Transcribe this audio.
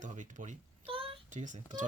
হবে একটু পরেই, ঠিক আছে? তো।